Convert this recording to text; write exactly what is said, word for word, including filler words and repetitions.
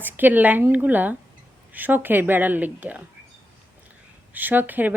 আজকের লাইনগুলা শখের বেড়ার লিগা। শখের।